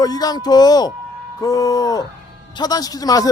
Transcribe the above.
이강토 차단시키지 마세요.